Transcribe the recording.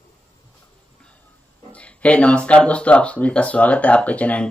हे नमस्कार दोस्तों, आप सभी का स्वागत है आपके चैनल।